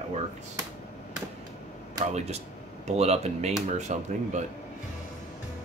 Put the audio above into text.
Works. Probably just pull it up in MAME or something, but.